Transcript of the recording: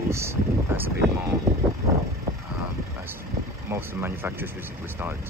That's a bit more, as most of the manufacturers recently started.